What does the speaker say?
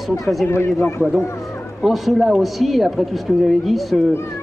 Sont très éloignés de l'emploi. Donc, en cela aussi, après tout ce que vous avez dit, ce